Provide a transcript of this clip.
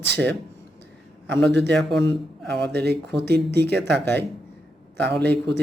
হচ্ছে আমরা যদি এখন আমাদের এই ক্ষতির দিকে তাকাই, তাহলে এই ক্ষতি।